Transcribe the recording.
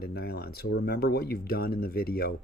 Nylon. So remember what you've done in the video.